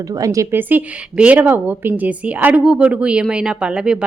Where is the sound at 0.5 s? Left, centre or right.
Right.